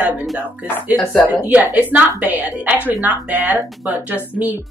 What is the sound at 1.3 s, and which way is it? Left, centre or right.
A woman's voice, right.